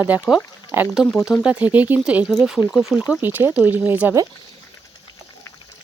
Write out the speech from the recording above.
দেখো একদম প্রথমটা থেকেই কিন্তু এইভাবে ফুলকো ফুলকো পিঠে তৈরি হয়ে যাবে।